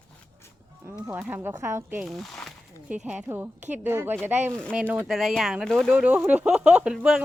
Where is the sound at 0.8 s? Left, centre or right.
Right.